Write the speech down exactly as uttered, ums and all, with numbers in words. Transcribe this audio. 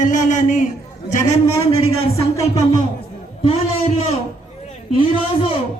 వెళ్ళాలని జగన్మోహన్ రెడ్డి గారి సంకల్పము. పూలేరులో ఈరోజు.